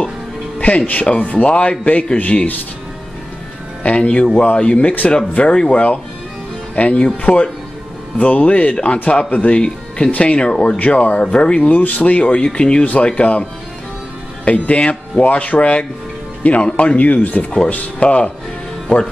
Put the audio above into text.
Pinch of live baker's yeast, and you mix it up very well, and you put the lid on top of the container or jar very loosely, or you can use like a damp wash rag, you know, unused of course, or